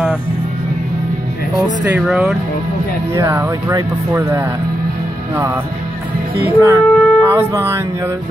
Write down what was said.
Old State Road. Okay. Yeah, like right before that. I was behind the